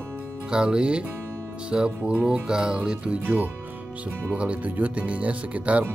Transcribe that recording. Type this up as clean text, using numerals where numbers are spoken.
kali 10 kali 7. 10 kali 7 tingginya sekitar